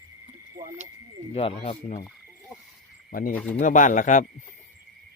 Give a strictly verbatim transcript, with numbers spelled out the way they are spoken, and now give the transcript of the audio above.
สุดยอดแล้วครับพี่น้อง วันนี้ก็สิเมื่อบ้านแล้วครับ